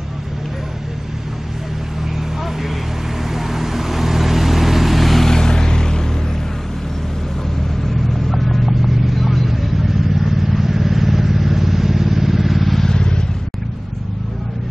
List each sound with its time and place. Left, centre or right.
3.3 s vehicle: centre
5.3 s vehicle: centre
8.3 s vehicle: centre
12.8 s vehicle: centre